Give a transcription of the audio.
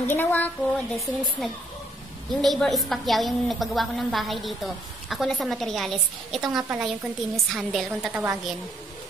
Ang ginawa ko, since yung neighbor is Pacquiao, yung nagpagawa ko ng bahay dito, ako na sa materyales. Ito nga pala yung continuous handle kung tatawagin.